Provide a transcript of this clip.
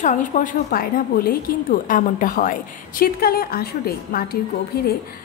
সংস্পর্শ পায় না বলেই কিন্তু এমনটা হয়। শীতকালে আসলে মাটির গভীরে।